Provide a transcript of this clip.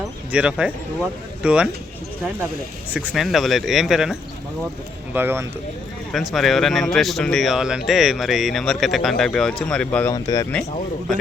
05 21 21 6988. 6988. ఏం పేరేనా? భగవంతు. భగవంతు. ఫ్రెండ్స్, మరి ఎవరైనా ఇంట్రెస్ట్ ఉండి కావాలంటే మరి ఈ నెంబర్కి అయితే కాంటాక్ట్ కావచ్చు మరి భగవంత్ గారిని. మరి.